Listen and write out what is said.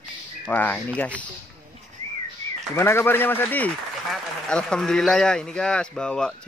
Wah, ini guys. Gimana kabarnya Mas Adi? Alhamdulillah ya, ini guys bawa.